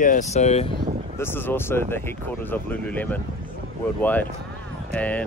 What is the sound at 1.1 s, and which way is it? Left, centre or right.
Speech, centre.